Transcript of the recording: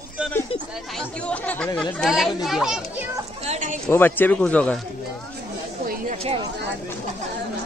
वो बच्चे भी खुश हो गए।